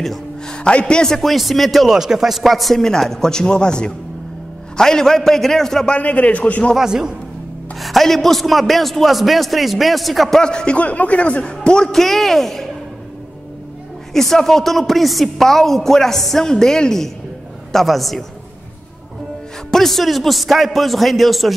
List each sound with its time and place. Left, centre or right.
0.5 s a man's voice: left
1.3 s a man's voice: centre
5.9 s a man's voice: left
6.8 s a woman's voice: centre
7.8 s speech: centre
10.4 s a man's voice: centre
14.1 s speech: centre
19.7 s speech: centre